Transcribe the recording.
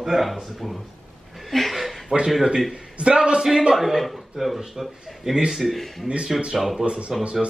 Deramo se puno. Počne vidjeti, zdravo svima! I ono, dobro, što? I nisi utišala posle, samo si.